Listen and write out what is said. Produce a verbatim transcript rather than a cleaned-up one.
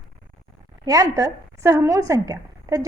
यानंतर सहमूळ संख्या. तर.